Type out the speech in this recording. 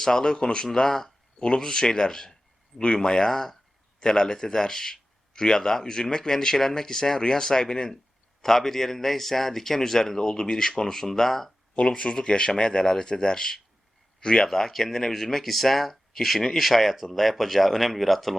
Sağlığı konusunda olumsuz şeyler duymaya delalet eder. Rüyada üzülmek ve endişelenmek ise rüya sahibinin tabir yerindeyse diken üzerinde olduğu bir iş konusunda olumsuzluk yaşamaya delalet eder. Rüyada kendine üzülmek ise kişinin iş hayatında yapacağı önemli bir atılım.